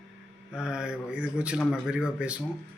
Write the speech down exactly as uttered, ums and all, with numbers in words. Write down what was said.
இது குறித்து நம்ம விரிவாக பேசுவோம்.